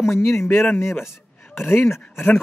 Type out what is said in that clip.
Mwennyini mbeera neebase, Katalina atandika.